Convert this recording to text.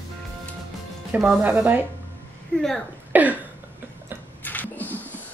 Can Mom have a bite? No.